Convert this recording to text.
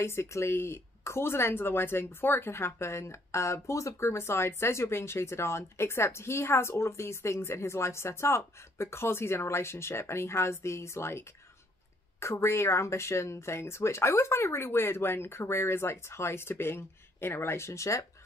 Basically calls an end to the wedding before it can happen, pulls the groom aside, says you're being cheated on, except he has all of these things in his life set up because he's in a relationship and he has these like career ambition things, which I always find it really weird when career is like tied to being in a relationship.